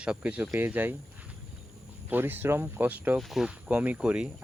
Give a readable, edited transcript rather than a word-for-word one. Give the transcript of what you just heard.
সব কিছু পেয়ে যাই। পরিশ্রম কষ্ট খুব কমই করি।